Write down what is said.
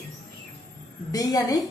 B यानी।